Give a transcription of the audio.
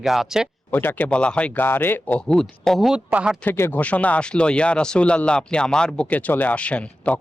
আছে, ওইটাকে বলা হয় গারে ওহুদ। ওহুদ পাহাড় থেকে ঘোষণা আসলো, ইয়া রাসূলুল্লাহ, আপনি আমার বুকে চলে আসেন।